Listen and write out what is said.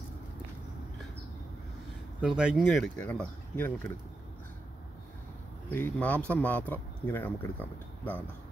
വെറുതെ ഇങ്ങനെ എടുക്കുക, കണ്ടോ, ഇങ്ങനെ അങ്ങോട്ട് എടുക്കുക. ഈ മാംസം മാത്രം ഇങ്ങനെ നമുക്ക് എടുക്കാൻ പറ്റും. ഇതാ കണ്ടോ.